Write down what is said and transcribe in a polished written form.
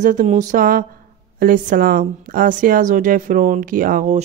हज़रत मूसा अलैहिस्सलाम आसिया ज़ौजा फ़िरौन की आगोश।